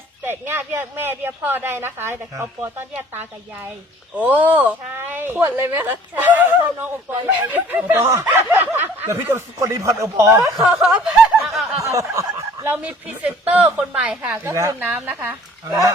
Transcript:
แต่เนี่ยเรียกแม่เรียกพ่อได้นะคะ แต่โอปอต้องเรียกตากับยาย โอ้ ใช่ ขวดเลยไหมคะ ใช่พ่อน้องโอปออายุ โอปอเดี๋ยวพี่จะกด report โอปอ เรามีพรีเซนเตอร์คนใหม่ค่ะ ก็คือน้ำนะคะ เอาละ